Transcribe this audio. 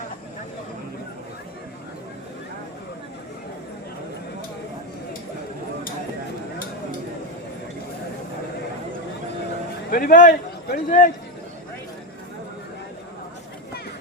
25, 26.